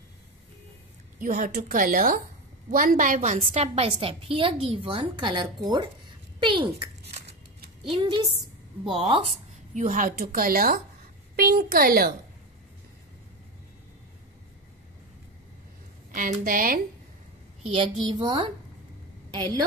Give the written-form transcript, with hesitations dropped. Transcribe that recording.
You have to color one by one, step by step. Here given color code pink. In this box, you have to color pink color. And then here given yellow.